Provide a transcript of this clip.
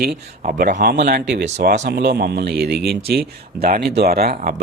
అబ్రహాము లాంటి విశ్వాసంలో మమ్మల్ని ఎదిగించి దాని ద్వారా.